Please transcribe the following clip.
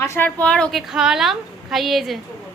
আসার পর ওকে খাওয়ালাম, খাইয়ে যে।